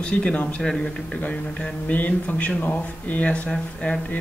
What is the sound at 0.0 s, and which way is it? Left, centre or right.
Speech, left.